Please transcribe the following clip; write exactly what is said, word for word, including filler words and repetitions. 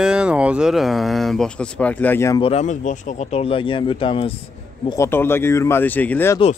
Hozir boshqa Sparklarga ham boramiz, boshqa qatorlarga ham o'tamiz. Bu qatorlarga yurmadi shekilli, do'st.